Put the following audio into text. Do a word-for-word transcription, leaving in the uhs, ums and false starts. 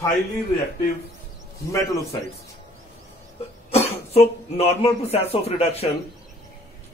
Highly reactive metal oxides. So normal process of reduction.